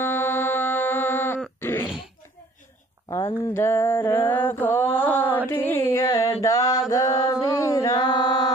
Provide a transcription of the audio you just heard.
अंदर कोठिए दाग।